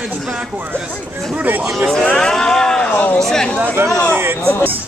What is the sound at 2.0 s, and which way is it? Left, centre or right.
Speech, centre.